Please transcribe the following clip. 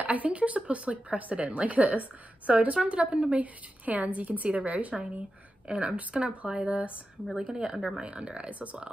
I think you're supposed to like press it in like this. So I just warmed it up into my hands. You can see they're very shiny. And I'm just gonna apply this. I'm really gonna get under my under eyes as well.